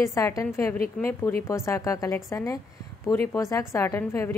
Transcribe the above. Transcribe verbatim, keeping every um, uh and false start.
ये satin fabric में पूरी पोशाक का कलेक्शन है। पूरी पोशाक साटन फैब्रिक।